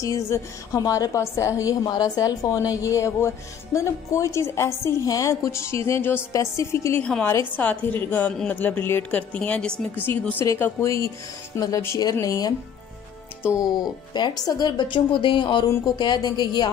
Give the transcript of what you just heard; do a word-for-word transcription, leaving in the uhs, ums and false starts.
चीज़ हमारे पास है, ये हमारा सेल फ़ोन है, ये है, वो है, मतलब कोई चीज़ ऐसी हैं, कुछ चीज़ें जो स्पेसिफिकली हमारे साथ ही मतलब रिलेट करती हैं, जिसमें किसी दूसरे का कोई मतलब शेयर नहीं है। तो पेट्स अगर बच्चों को दें और उनको कह दें कि ये।